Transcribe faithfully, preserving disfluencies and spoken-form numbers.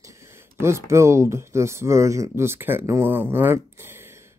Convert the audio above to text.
Let's build this version, this Cat Noir, right?